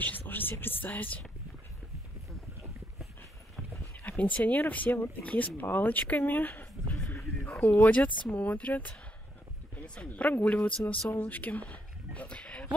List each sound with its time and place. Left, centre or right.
0.0 s speech: left
4.2 s speech: left